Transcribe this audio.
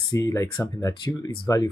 See like something that you is value.